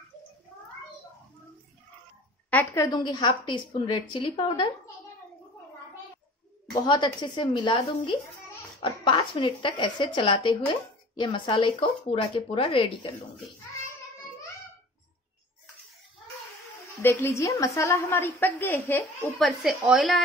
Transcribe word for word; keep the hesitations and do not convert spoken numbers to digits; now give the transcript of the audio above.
Add कर दूंगी half teaspoon red chilli powder. बहुत अच्छे से मिला दूंगी और पाँच मिनट तक ऐसे चलाते हुए ये मसाले को पूरा के पूरा रेडी कर लूंगी। देख लीजिए मसाला हमारी पक गए है, ऊपर से ऑयल आ।